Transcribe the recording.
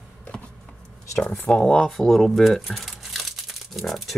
Starting to fall off a little bit. We got two.